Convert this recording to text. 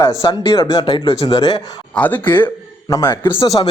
சண்டீர் அப்படின்னு தான் டைட்டில் வச்சிருந்தாரு. அதுக்கு நம்ம கிருஷ்ணசாமி.